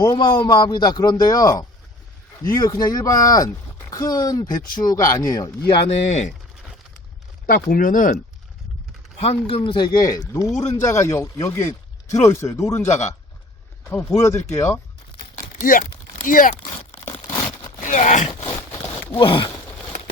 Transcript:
어마어마합니다. 그런데요, 이게 그냥 일반 큰 배추가 아니에요. 이 안에 딱 보면은 황금색의 노른자가 여기에 들어있어요. 노른자가. 한번 보여드릴게요. 이야, 이야, 이야, 우와.